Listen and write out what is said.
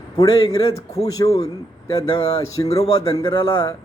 पुढे इंग्रज खुश होऊन त्या शिंगरोबा धनगराला.